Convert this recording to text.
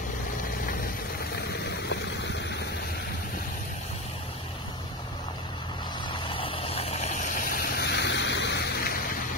(no speech)